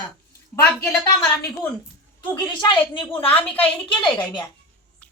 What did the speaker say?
बाप गेलं कामाला निघून, तू गेली शाळेत निघून, आम्ही काय हे केलंय काय म्या?